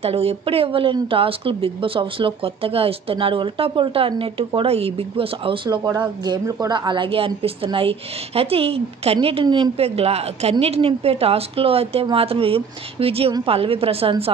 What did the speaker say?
ఎప్పుడు ఇవ్వలేని టాస్క్లు బిగ్ బాస్ హౌస్లో కొత్తగా ఇస్తున్నాడు. ఉల్టా పుల్టా అన్నట్టు కూడా ఈ బిగ్ బాస్ హౌస్లో కూడా గేమ్లు కూడా అలాగే అనిపిస్తున్నాయి. అయితే ఈ కన్నీటి నింపే టాస్క్లో అయితే మాత్రం విజయం పల్లవి ప్రశాంత్.